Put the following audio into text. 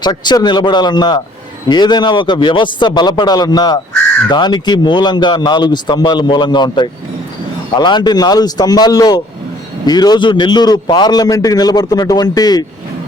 Structure నిలబడాలన్నా, ఏదైనా ఒక వ్యవస్థ బలపడాలన్నా దానికి మూలంగా నాలుగు స్తంభాలు మూలంగా ఉంటాయి. అలాంటి నాలుగు స్తంభాల్లో ఈరోజు నెల్లూరు పార్లమెంటుకి నిలబడుతున్నటువంటి